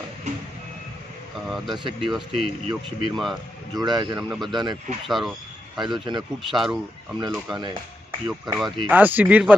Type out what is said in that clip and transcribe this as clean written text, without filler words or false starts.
દસેક દિવસથી યોગ શિબિરમાં જોડાયા છે અને અમને બધાને ખૂબ સારો ફાયદો છે અને ખૂબ સારું અમને લોકોને યોગ કરવાથી. આ શિબિર.